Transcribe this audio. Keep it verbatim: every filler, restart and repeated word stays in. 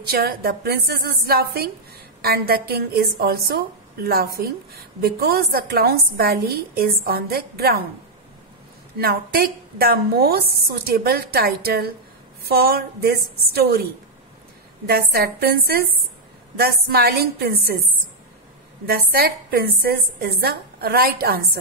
The princess is laughing and the king is also laughing because the clown's belly is on the ground. Now take the most suitable title for this story. The Sad Princess, the Smiling Princess. The Sad Princess is the right answer.